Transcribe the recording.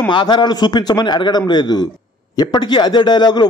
ఆధారాలు చూపించమని అడగడం లేదు. ఇప్పటికీ అదే డైలాగులు.